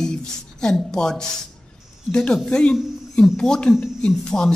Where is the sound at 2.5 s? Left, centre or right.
Left.